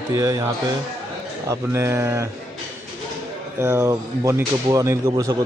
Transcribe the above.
है यहाँ पे अपने बोनी कपूर, अनिल कपूर सबको।